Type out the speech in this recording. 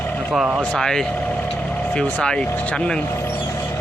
แล้วก็เอาทราย fill ทรายอีกชั้นหนึ่ง